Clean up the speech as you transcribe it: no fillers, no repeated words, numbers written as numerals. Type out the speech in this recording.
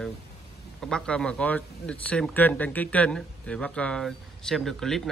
Các bác mà có xem kênh, đăng ký kênh thì bác xem được clip.